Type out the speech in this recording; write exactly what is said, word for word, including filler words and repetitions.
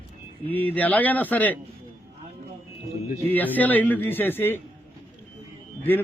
ఇది ఎలాగైనా సరే ఈ ఎస్సీల ఇల్లు తీసేసి దీని.